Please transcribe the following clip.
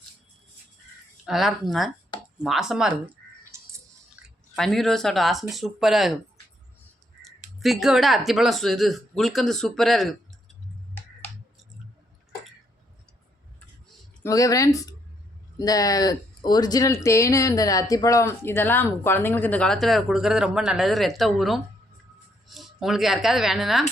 நல்லா இருக்குங்க, வாசமாக இருக்குது. பன்னீர் ரோஸோட வாசனை சூப்பராக இருக்கும். ஃபிக்கை விட அத்திப்பழம் இது குல்கந்து சூப்பராக இருக்குது. ஓகே ஃப்ரெண்ட்ஸ், இந்த ஒரிஜினல் தேன், இந்த அத்திப்பழம் இதெல்லாம் குழந்தைங்களுக்கு இந்த காலத்தில் கொடுக்குறது ரொம்ப நல்லது. ரத்தம் ஊறும். உங்களுக்கு யாருக்காவது வேணும்னா.